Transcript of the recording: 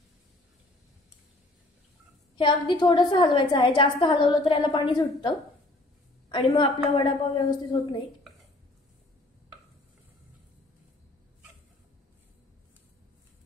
हे अगदी थोडंसं हलवायचं आहे, जास्त हलवलं तर याला पाणी सुटतं आणि मग आपला वडापाव व्यवस्थित होत नाही.